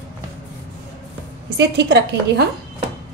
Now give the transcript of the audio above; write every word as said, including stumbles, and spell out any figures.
इसे थिक रखेंगे हम।